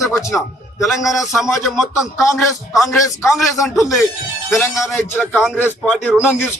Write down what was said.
వచ్చిన తెలంగాణ సమాజం మొత్తం కాంగ్రెస్ కాంగ్రెస్ కాంగ్రెస్ అంటుంది. తెలంగాణ ఇచ్చిన కాంగ్రెస్ పార్టీ రుణం తీసుకు.